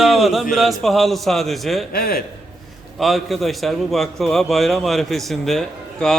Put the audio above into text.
Baklava'dan biraz pahalı sadece. Evet. Arkadaşlar, bu baklava bayram arifesinde.